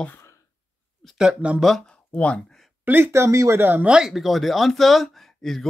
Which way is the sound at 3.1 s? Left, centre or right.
Right.